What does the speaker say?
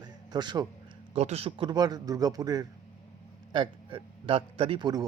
দর্শক, গত শুক্রবার দুর্গাপুরের এক ডাক্তারি পড়ুয়া।